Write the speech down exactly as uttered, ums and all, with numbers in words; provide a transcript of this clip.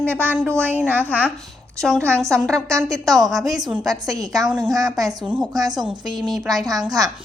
แม่บ้านด้วยนะคะ ช่องทางสำหรับการติดต่อค่ะพี่ ศูนย์ แปด สี่ เก้า หนึ่ง ห้า แปด ศูนย์ หก ห้า ส่งฟรีมีปลายทางค่ะ